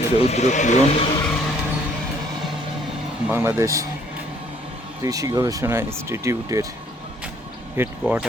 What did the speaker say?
রৌদ্র পিয়ন বাংলাদেশ কৃষি গবেষণা ইনস্টিটিউটের হেডকোয়ার্টার।